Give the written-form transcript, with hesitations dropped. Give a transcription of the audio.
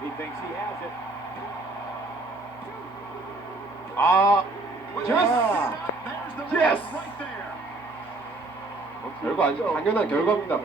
He thinks he has it. 아, yes! Yes! 별거 아니, 당연한 결과입니다.